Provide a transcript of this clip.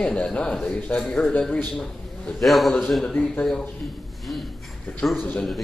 That nowadays. Have you heard that recently? The devil is in the details. The truth is in the